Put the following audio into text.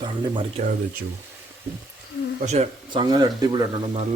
തള്ളി മറിക്കാതെ വെച്ചു. പക്ഷേ സംഗതി അടിപൊളിയായിട്ടുണ്ട്. നല്ല.